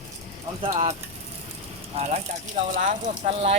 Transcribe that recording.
ความสะอาด หลังจากที่เราล้างพวกซันไล